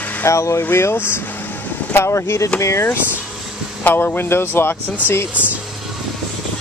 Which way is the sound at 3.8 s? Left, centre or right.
Left.